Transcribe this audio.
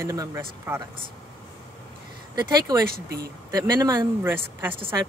Minimum risk products. The takeaway should be that minimum risk pesticide